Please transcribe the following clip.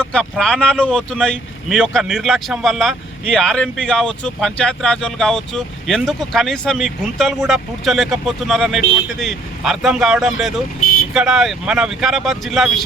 యొక్క ప్రాణాలు పోతున్నాయి మీ యొక్క నిర్లక్ష్యం వల్ల. ఈ ఆర్ఎన్పి కావచ్చు, పంచాయత్ రాజులు కావచ్చు, ఎందుకు కనీసం ఈ గుంతలు కూడా పూడ్చలేకపోతున్నారు అనేటువంటిది అర్థం కావడం లేదు. ఇక్కడ మన వికారాబాద్ జిల్లా.